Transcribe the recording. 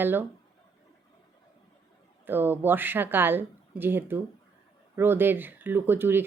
গেল। তো বর্ষাকাল যেহেতু, রোদের লুকোচুরি।